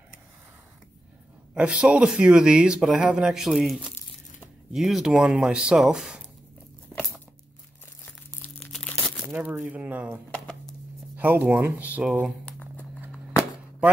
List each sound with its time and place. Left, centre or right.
1.5 s speech: centre
5.1 s speech: centre
9.2 s speech: right
10.3 s a sound: centre
11.1 s speech: right
12.4 s a sound: left